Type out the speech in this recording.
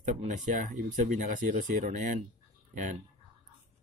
Stop mo na siya. Ibig sabihin naka 0-0 na yan. Yan.